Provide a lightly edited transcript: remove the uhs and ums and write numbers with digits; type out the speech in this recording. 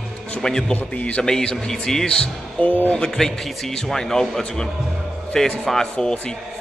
So when you look at these amazing PTs, all the great PTs who I know are doing 35, 40,